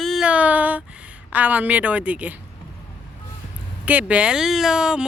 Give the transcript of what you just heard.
আমার মেয়েটা ওইদিকে। কে বেল্লো।